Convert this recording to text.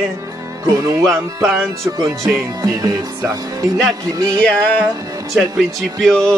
Con un one punch o con gentilezza. In alchimia c'è il principio.